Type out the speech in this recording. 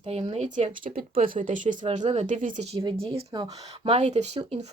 Таємниці. Якщо підписуєте щось важливе, дивіться, чи ви дійсно маєте всю інформацію.